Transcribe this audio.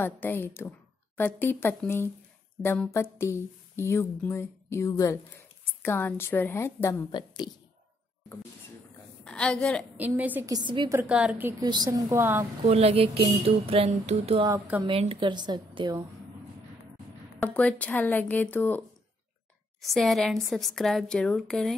आता है तो पति पत्नी, दंपति, युग्म, युगल। इसका आंसर है दंपति। अगर इनमें से किसी भी प्रकार के क्वेश्चन को आपको लगे किंतु परंतु तो आप कमेंट कर सकते हो। आपको अच्छा लगे तो share and subscribe जरूर करें।